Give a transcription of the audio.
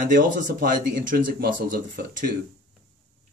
And they also supply the intrinsic muscles of the foot too.